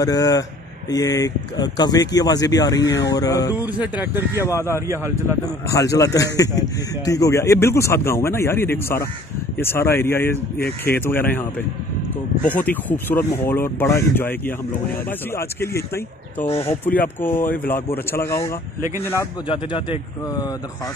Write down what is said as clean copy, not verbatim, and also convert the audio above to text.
और ये कौवे की आवाज़ें भी आ रही हैं और दूर से ट्रैक्टर की आवाज़ आ रही है, हल चलाते हैं। हल चलाते हैं। ठीक हो गया। ये बिल्कुल साथ गाँव है ना यार, ये देखो सारा, ये सारा एरिया, ये खेत वगैरह यहाँ पे, तो बहुत ही खूबसूरत माहौल और बड़ा इंजॉय किया हम लोगों ने आज। आज के लिए इतना ही। तो होपफुली आपको ये व्लॉग बहुत अच्छा लगा होगा। लेकिन जनाब जाते जाते एक दरख्वास्त।